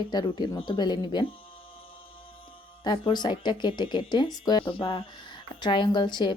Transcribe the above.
একটা রুটির মতো বেলে নেবেন। তারপর সাইডটা কেটে কেটে স্কোয়ার বা ট্রায়াঙ্গেল শেপ।